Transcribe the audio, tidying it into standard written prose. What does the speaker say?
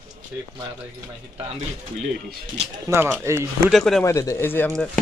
না না, এই দুইটা করে মাইরে দে। এই যে আমাদের।